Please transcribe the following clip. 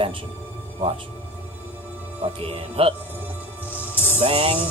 Attention. Watch. Fucking hook. Bang.